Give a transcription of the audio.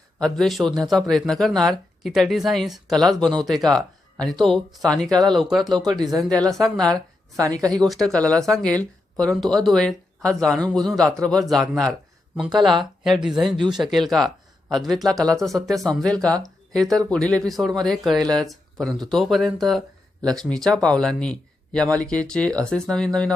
अद्वैत शोधण्याचा प्रयत्न करणार की त्या डिझाईन्स कलाच बनवते का, आणि तो सानिकाला लवकरात लवकर डिझाईन द्यायला सांगणार. सानिका ही गोष्ट कलाला सांगेल, परंतु अद्वैत हा जाणून बुजून रात्रभर जागणार. मग कला ह्या डिझाईन देऊ शकेल का? अद्वैतला कलाचं सत्य समजेल का? हे तर पुढील एपिसोडमध्ये कळेलच. परंतु तोपर्यंत लक्ष्मीच्या पावलांनी या मालिकेचे असेच नवीन नवीन.